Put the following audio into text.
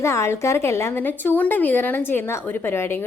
ആൾക്കാർക്കെല്ലാം തന്നെ ചൂണ്ട വിതരണം ചെയ്യുന്ന ഒരു പരിപാടിയും.